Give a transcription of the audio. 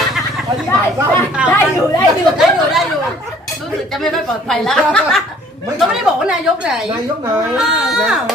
อันนี้ข่าวเศร้า ได้อยู่ได้อยู่ ได้อยู่ได้อยู่ รู้สึกจะไม่ค่อยปลอดภัยแล้ว ไม่ ก็ไม่ได้บอกว่านายกไหน นายกไหน อ่า นะ